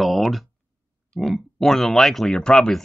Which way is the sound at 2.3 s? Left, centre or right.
Centre.